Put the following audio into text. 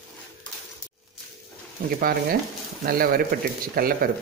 இங்கே பாருங்கள், நல்லா வறுபட்டுடுச்சு கடலப்பருப்பு.